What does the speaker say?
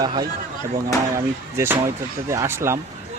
হয় এবং আমি যে সময়টাতে আসলাম।